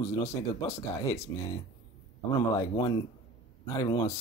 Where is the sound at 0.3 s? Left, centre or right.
Centre.